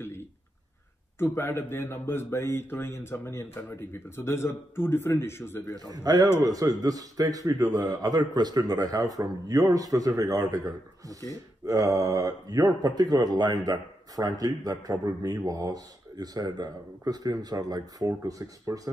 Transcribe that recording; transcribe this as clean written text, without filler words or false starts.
To pad up their numbers by throwing in some money and converting people. So those are two different issues that we are talking about. So this takes me to the other question that I have from your specific article. Okay. Your particular line that, frankly, that troubled me was, you said Christians are like 4 to 6%.